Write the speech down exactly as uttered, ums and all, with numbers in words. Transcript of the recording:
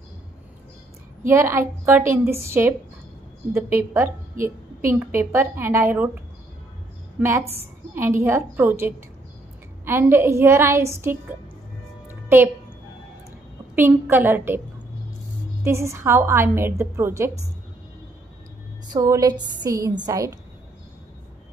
Here I cut in this shape the paper, pink paper, and I wrote maths and here project, and here I stick tape, pink color tape. This is how I made the projects. So let's see inside.